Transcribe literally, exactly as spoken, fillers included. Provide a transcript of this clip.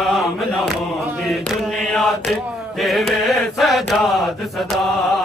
आमना होंदी दुनिया ते देवे सजाद सदा।